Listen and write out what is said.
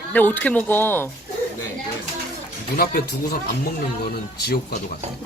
내가 어떻게 먹어? 네, 이게 눈앞에 두고선 안 먹는 거는 지옥과도 같아.